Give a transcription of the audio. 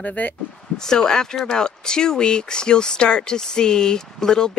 Of it. So after about 2 weeks, you'll start to see little